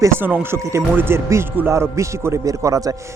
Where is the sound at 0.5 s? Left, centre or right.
Right.